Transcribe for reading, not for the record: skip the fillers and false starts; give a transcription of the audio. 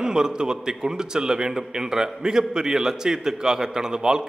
மருத்துவத்தை கொண்டு செல்ல வேண்டும் என்ற மிகப்பெரிய லட்சியத்துக்காக தனது வாழ்க்கை.